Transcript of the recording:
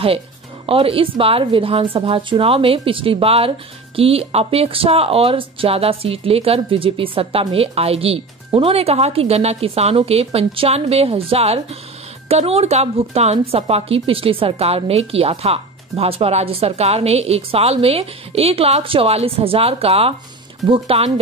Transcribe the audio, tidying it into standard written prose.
है और इस बार विधानसभा चुनाव में पिछली बार की अपेक्षा और ज्यादा सीट लेकर बीजेपी सत्ता में आएगी। उन्होंने कहा कि गन्ना किसानों के 95,000 करोड़ का भुगतान सपा की पिछली सरकार ने किया था। भाजपा राज्य सरकार ने एक साल में 1,44,000 का भुगतान।